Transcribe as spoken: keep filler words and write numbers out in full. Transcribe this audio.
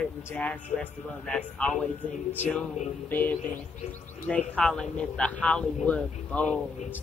Jazz Festival that's always in June, baby. They calling it the Hollywood Bowl.